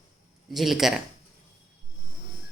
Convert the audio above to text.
జీలకర్ర.